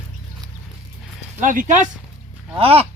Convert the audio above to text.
લા વિકાસ. હા.